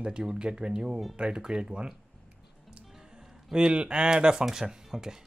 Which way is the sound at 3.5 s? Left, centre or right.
Right.